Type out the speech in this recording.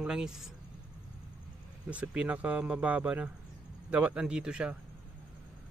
Langis. Sa pinakamababa na. Dapat nandito siya.